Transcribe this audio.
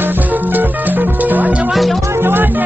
Wanja, wanja, wanja, wanja.